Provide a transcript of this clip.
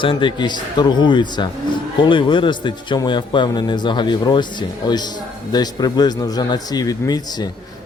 Цент якийсь торгується. Коли виростить, в чому я впевнений взагалі в рості, ось десь приблизно вже на цій відмітці.